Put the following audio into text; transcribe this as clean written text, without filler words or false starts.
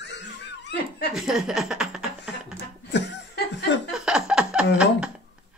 Não é não?